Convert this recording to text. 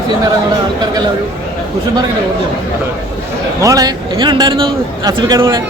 Cinema ഇറങ്ങുന്ന ആൾക്കാർക്കെല്ലാം ഒരു പുരുഷന്മാർക്കെല്ലാം ഓർമ്മയാണ്. മോളെ, എങ്ങനെ ഉണ്ടായിരുന്നു ആസിഫിക്കയുടെ കൂടെ?